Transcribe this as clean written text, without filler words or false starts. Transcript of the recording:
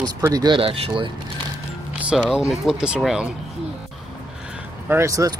Was pretty good actually. So let me flip this around. Alright, so that's